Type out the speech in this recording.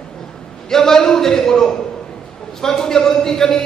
Dia malu jadi bodoh. Sebab tu dia berhentikan diri.